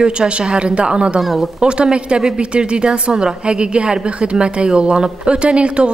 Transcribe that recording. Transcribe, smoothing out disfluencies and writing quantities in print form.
Göyçay şəhərində anadan olub. Orta məktəbi bitirdikdən sonra həqiqi hərbi xidmətə yollanıb. Ötən il Tovuz.